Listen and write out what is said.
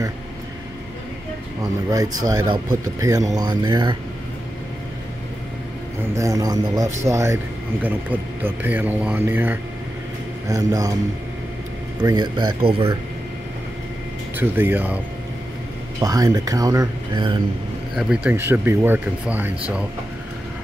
On the right side, I'll put the panel on there. And then on the left side, I'm going to put the panel on there and bring it back over to the behind the counter, and everything should be working fine. So.